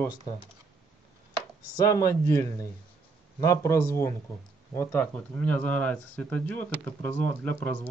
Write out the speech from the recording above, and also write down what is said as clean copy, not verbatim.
Просто самодельный на прозвонку. Вот так вот. У меня загорается светодиод, это для прозвонки.